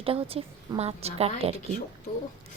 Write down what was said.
এটা হচ্ছে মাছ কাটে আর কি।